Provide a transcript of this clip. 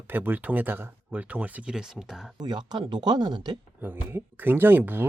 옆에 물통에다가 물통을 쓰기로 했습니다. 약간 녹아나는데? 여기 굉장히.